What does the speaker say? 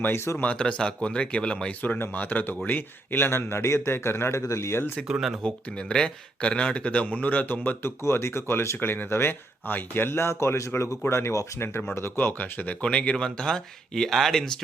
ಮೈಸೂರು ಮಾತ್ರ ಸಾಕು ಅಂದರೆ ಕೇವಲ ಮೈಸೂರನ್ನು ಮಾತ್ರ ತಗೊಳ್ಳಿ. ಇಲ್ಲ, ನಾನು ನಡೆಯುತ್ತೆ, ಕರ್ನಾಟಕದಲ್ಲಿ ಎಲ್ಲಿ ಸಿಕ್ಕರೂ ನಾನು ಹೋಗ್ತೀನಿ ಅಂದರೆ ಕರ್ನಾಟಕದ 390ಕ್ಕೂ ಅಧಿಕ ಕಾಲೇಜುಗಳೇನಿದಾವೆ, ಆ ಎಲ್ಲ ಕಾಲೇಜುಗಳಿಗೂ ಕೂಡ ನೀವು ಆಪ್ಷನ್ ಎಂಟ್ರಿ ಮಾಡೋದಕ್ಕೂ ಅವಕಾಶ ಇದೆ. ಕೊನೆಗಿರುವಂತಹ ಈ ಆ್ಯಡ್ ಇನ್ಸ್ಟಿಟ್ಯೂಟ್.